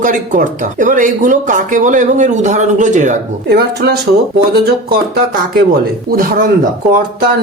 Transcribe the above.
কর্তা। এবার এইগুলো কাকে বলে এবং এর উদাহরণগুলো জেনে রাখবো। এবার চলে আসো পদযোগ কর্তা কাকে বলে, উদাহরণ দাও। কর্তা।